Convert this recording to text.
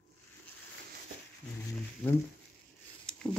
Limp.